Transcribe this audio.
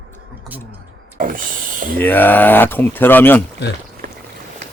이야, 동태라면. 네.